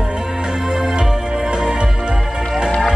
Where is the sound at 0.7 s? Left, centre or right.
Right.